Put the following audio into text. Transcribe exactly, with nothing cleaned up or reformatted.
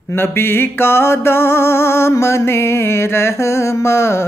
नबी का दामने रहमत।